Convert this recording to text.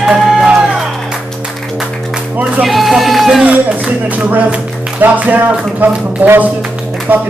Fucking guys. Horns up for fucking Vinny and Signature Riff, Doc Zara for coming from Boston, and fucking.